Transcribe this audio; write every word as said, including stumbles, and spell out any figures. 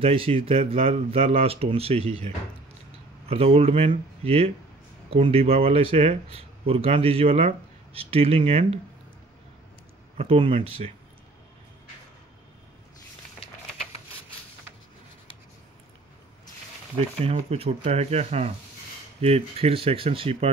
इसी the last stone से ही है। और the old man ये कोंडीबा वाले से है और गांधी जी वाला stealing and atonement से। देखते हैं और कोई छोटा है क्या। हाँ, ये फिर section C part.